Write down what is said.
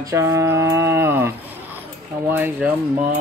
จ้า ถวายสัมมา